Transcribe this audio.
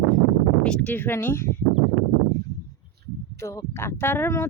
বৃষ্টির পানি। তো কাতারের মধ্যে।